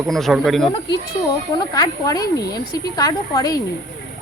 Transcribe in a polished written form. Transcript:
কোনো সরকারি কোনো কিচ্ছু, কোনো কার্ড করেইনি, এমসিপি কার্ডও করেইনি।